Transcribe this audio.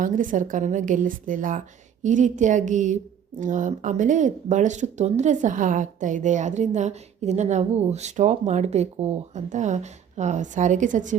ಕಾಂಗ್ರೆಸ್ ಸರ್ಕಾರನ ಗೆಲ್ಲಿಸಲಿಲ್ಲ. ಈ ರೀತಿಯಾಗಿ ಆಮೇಲೆ ಭಾಳಷ್ಟು ತೊಂದರೆ ಸಹ ಆಗ್ತಾಯಿದೆ. ಆದ್ದರಿಂದ ಇದನ್ನು ನಾವು ಸ್ಟಾಪ್ ಮಾಡಬೇಕು ಅಂತ ಸಾರಿಗೆ ಸಚಿವ.